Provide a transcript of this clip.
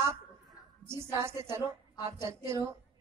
आप जिस रास्ते चलो, आप चलते रहो।